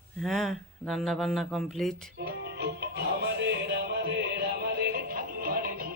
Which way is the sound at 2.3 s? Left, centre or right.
Right.